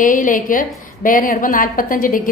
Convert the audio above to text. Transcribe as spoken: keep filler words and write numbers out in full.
എയിലേക്ക് ബെയറിംഗ് എടുക്കുമ്പോൾ നാൽപ്പത്തഞ്ച് ഡിഗ്രി.